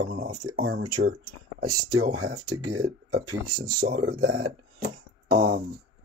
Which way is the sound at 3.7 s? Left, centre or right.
Right.